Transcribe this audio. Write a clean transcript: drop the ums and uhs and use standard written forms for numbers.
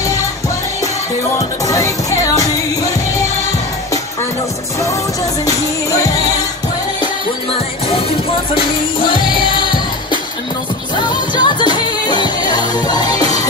They wanna take care of me. I know some soldiers in here. Wouldn't mind taking one for me. I know some soldiers in here.